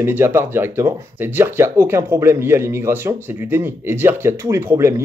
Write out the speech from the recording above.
Mediapart directement. C'est dire qu'il n'y a aucun problème lié à l'immigration, c'est du déni. Et dire qu'il y a tous les problèmes liés